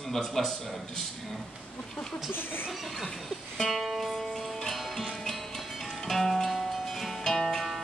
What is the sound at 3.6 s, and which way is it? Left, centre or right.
Music, centre.